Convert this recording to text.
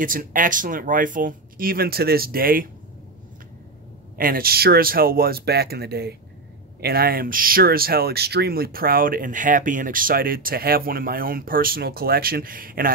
It's an excellent rifle, even to this day, and it sure as hell was back in the day. And I am sure as hell extremely proud and happy and excited to have one in my own personal collection, and I